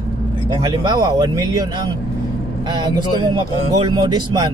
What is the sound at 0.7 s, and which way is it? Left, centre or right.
A man's voice, centre.